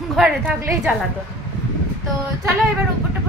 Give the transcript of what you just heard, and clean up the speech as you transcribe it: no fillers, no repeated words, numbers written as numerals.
ঘরে থাকলেই জ্বালাতো। তো চলো এবার উপরটা।